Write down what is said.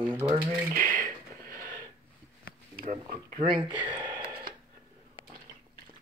Garbage. Grab a quick drink.